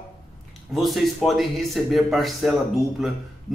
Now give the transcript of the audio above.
Vocês podem receber parcela dupla.